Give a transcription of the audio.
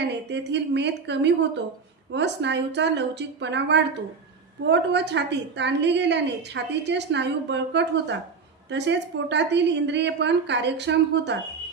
तेथील मेद कमी होतो व स्नायूचा लवचिकपणा वाढतो. पोट व छाती ताणली गेल्याने छातीचे स्नायू बळकट होतात, तसेच पोटातील इंद्रिये पण कार्यक्षम होतात.